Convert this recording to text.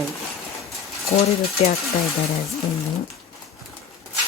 ಕೋರಿ ರೊಟ್ಟಿ ಹಾಕ್ತಾ ಇದ್ದಾರೆ ಹಸ್ಬೆಂಡು.